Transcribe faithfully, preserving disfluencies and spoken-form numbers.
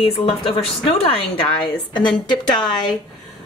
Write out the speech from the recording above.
These leftover snow dyeing dyes and then dip dye.